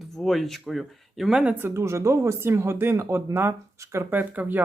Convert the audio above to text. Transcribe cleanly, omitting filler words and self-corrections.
Двоєчкою. І в мене це дуже довго, 7 годин одна шкарпетка.